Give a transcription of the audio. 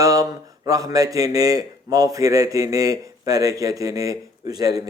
Rahmetini, mağfiretini, bereketini üzerimize.